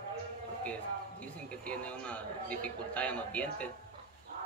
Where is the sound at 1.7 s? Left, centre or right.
Centre.